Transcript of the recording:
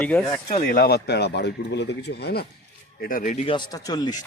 Actually Allahabad পেয়ারা, বারুইপুর বলে তো কিছু হয় না। এটা রেডি গাছটা 40।